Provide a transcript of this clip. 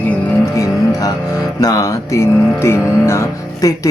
ধিন ধিন ধা না তিন তিন না তেটে।